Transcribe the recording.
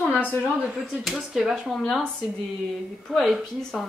On a ce genre de petites choses qui est vachement bien, c'est des pots à épices, enfin,